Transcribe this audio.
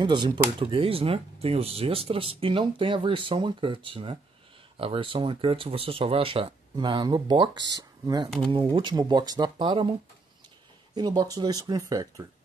Em português, né? Tem os extras e não tem a versão uncut, né? A versão uncut você só vai achar no box, né? No último box da Paramount e no box da Scream Factory.